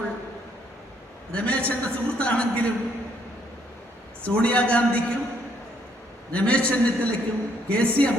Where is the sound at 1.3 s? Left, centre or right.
Centre.